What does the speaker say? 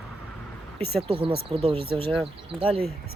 Після того у нас продовжиться вже далі.